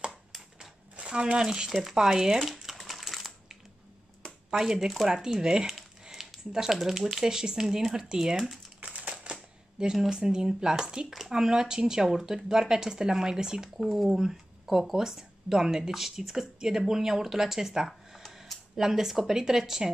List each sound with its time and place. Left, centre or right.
0.9 s speech: right
1.7 s speech: centre
2.4 s crumpling: centre
4.5 s speech: centre
6.2 s a sound: centre
6.5 s speech: centre
8.8 s crumpling: right
9.1 s a sound: centre
10.0 s speech: centre